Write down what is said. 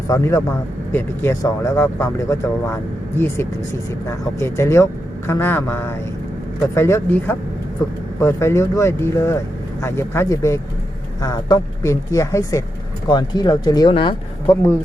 ตอนนี้เรามาเปลี่ยนเป็นเกียร์2แล้วก็ความเร็วก็จะประมาณ 20-40 นะ โอเค จะเลี้ยวข้างหน้ามา เปิดไฟเลี้ยวดีครับ ฝึกเปิดไฟเลี้ยวด้วยดีเลยเหยียบคลัตช์เหยียบเบรก ต้องเปลี่ยนเกียร์ให้เสร็จก่อนที่เราจะเลี้ยวนะ เพราะมือ